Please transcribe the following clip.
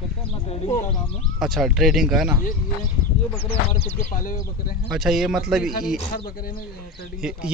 करते हैं, अपना ट्रेडिंग का काम है। अच्छा, ट्रेडिंग का है ना। ये बकरे हमारे खुद के पाले हुए बकरे हैं। अच्छा, ये मतलब हर बकरे में ट्रेडिंग।